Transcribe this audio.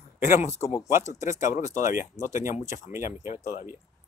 Éramos como 4 o 3 cabrones todavía. No tenía mucha familia mi jefe todavía.